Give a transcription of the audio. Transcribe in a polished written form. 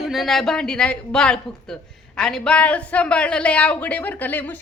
धुणं नाही, भांडी नाही, बाळ फक्त. आणि बाळ सांभाळणं लय अवघड आहे बरं का, लय मुश्किल.